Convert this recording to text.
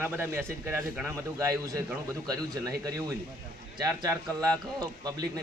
ઘણા બધા મેસેજ કર્યા છે, ઘણા બધું ગાયું છે, ઘણું બધું કર્યું છે, નહીં કર્યું નહીં. 4-4 કલાક પબ્લિકને.